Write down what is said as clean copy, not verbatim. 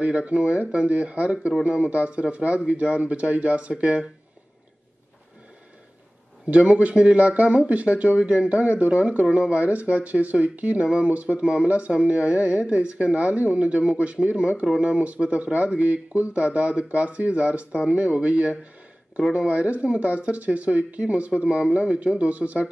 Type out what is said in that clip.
रखनो है तां जे हर कोरोना मुतासर अफराद की जान बचाई जा सके। जम्मू कश्मीर इलाका में पिछले 24 घंटा के दौरान कोरोना वायरस का 621 नवा मुस्बत मामला सामने आया है। तो इसके नाल ही उन जम्मू कश्मीर में कोरोना मुस्बत अफराद की कुल तादाद 81,097 हो गई है। कोरोना वायरस से मुतासर 621 मुस्बत मामला विचों 260।